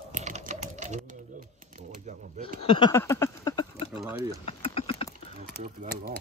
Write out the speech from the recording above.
What are we gonna do? Don't like that one bit. Not gonna lie to you. I don't care for that at all.